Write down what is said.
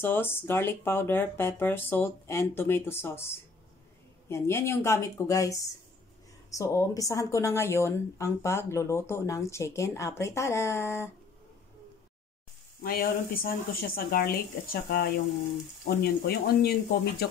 Sauce, garlic powder, pepper, salt, and tomato sauce. Yan yung gamit ko, guys. So, umpisahan ko na ngayon ang pagluluto ng chicken afritada. Ngayon, umpisahan ko siya sa garlic at saka yung onion ko. Yung onion ko, medyo